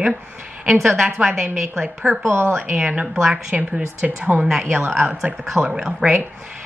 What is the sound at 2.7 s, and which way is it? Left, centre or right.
Speech, right.